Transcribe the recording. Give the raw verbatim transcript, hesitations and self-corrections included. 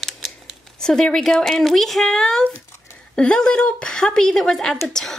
So there we go, and we have the little puppy that was at the top.